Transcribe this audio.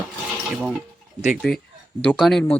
এবং দেখবে দোকানের মধ্যে।